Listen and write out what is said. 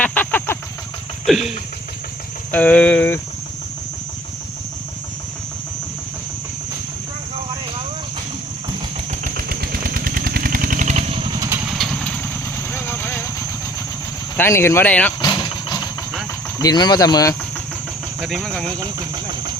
เออ ทางนี้ขึ้นมาได้เนาะ ดินมันบ่เสมอ แต่ดินมันเสมอก็ขึ้นได้.